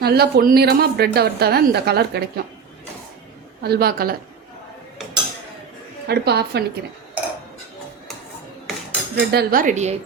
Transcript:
நல்லா பொன்னிறமாக ப்ரெட்டை வறுத்தா தான் இந்த கலர் கிடைக்கும், அல்வா கலர். அடுப்பை ஆஃப் பண்ணிக்கிறேன். பிரெட் அல்வா ரெடி ஆயிடுச்சு.